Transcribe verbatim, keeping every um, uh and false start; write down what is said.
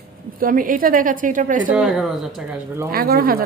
তো আমি এটা দেখাচ্ছি, এটা প্রাইস এটাও এগারো হাজার টাকা আসবে। লং। এগারো হাজার।